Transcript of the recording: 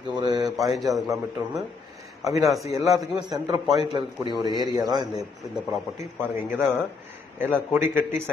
ஒரு 15வது கிலோமீட்டரும் அவினாசி எல்லாத்துக்குமே சென்டர் பாயிண்ட்ல இருக்கக்கூடிய ஒரு ஏரியா தான் இந்த ப்ராப்பர்ட்டி. பாருங்கள், இங்கே தான் எல்லாம் கொடி கட்டி.